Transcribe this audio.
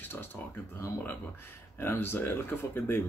She starts talking to him, whatever. And I'm just like, hey, look at fucking David.